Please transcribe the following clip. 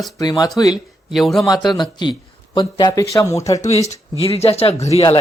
प्रेमात होईल एवढं मात्र नक्की. पण त्यापेक्षा मोठा ट्विस्ट गिरिजाच्या घरी आलाय.